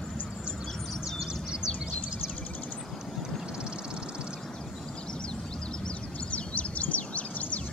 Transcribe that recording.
(no speech)